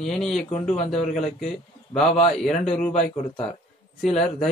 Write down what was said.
ஏணியை கொண்டு வந்தவர்களுக்கு பாபா 2 ரூபாய் கொடுத்தார். சிலர்.